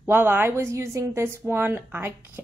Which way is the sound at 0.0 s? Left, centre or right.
Right.